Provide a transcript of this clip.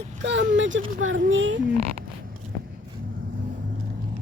അമ്മച്ചി പറഞ്ഞേ.